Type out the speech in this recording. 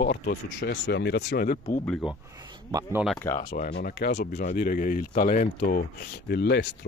E successo e ammirazione del pubblico, ma non a caso, non a caso bisogna dire che il talento e l'estro.